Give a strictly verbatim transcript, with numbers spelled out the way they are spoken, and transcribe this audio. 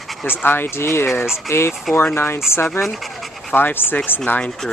His I D is A four nine seven five six nine three.